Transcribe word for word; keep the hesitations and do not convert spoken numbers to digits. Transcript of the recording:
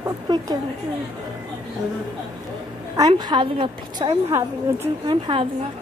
What we can do? I'm having a pizza. I'm having a drink. I'm having a.